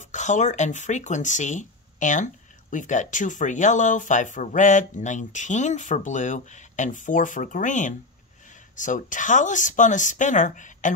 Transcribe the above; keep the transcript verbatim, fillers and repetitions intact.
Color and frequency, and we've got two for yellow, five for red, nineteen for blue, and four for green. So Tala spun a spinner and